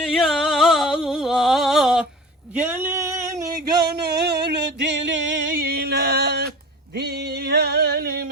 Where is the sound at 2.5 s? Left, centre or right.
Centre.